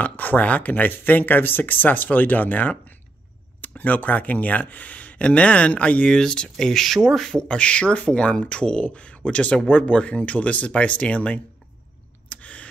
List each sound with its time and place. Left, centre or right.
0.1 s speech: left
6.0 s speech: centre
12.3 s a sound: left